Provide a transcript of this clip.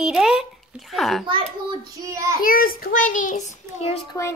Eat it? Yeah. Here's Quinny's. Here's Quinny.